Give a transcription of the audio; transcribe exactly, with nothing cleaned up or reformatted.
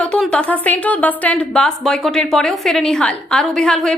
নতুন তথা central bus stand বাস বয়কটের পরেও ফেরেনি হাল, আরও বেহাল হয়ে।